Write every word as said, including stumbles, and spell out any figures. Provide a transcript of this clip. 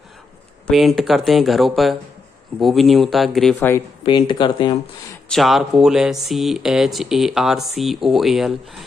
Paint करते हैं घरों पर, वो भी नहीं होता ग्रेफाइट, पेंट करते हैं हम। चारकोल है, C H A R C O A L.